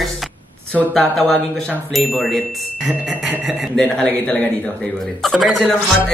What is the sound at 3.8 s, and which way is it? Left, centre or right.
Speech, centre.